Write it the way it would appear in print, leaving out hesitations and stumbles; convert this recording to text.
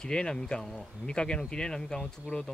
綺麗なみかんを、見かけの綺麗なみかんを作ろうと。